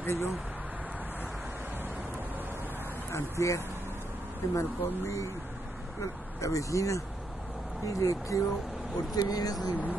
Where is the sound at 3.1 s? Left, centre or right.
Left.